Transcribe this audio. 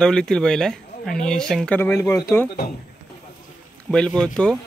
आरवलीतील बैल आहे आणि शंकर बैल पळतो.